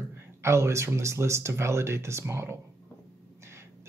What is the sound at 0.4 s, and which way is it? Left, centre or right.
Speech, right.